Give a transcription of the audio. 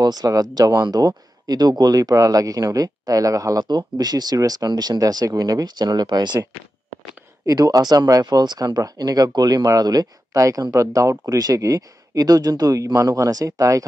Rifles laga jawan tu etu goli para lagi kena hoile tai laga halat tu bishi serious condition te ase koina bi janibole pai ase. Etu Assam Rifles khan para enika goli mara tu hoile tai khan para doubt kurise ki etu juntu manu khan ase tai khan.